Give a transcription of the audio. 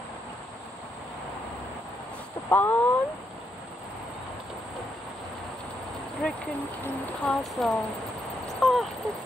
It's the barn. Riccarton Castle. Oh, that's